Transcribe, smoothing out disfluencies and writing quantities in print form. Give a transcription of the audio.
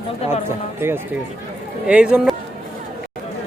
আচ্ছা, ঠিক আছে, ঠিক আছে। এই জন্য।